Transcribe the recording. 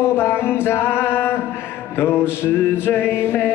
庞杂，都是最美。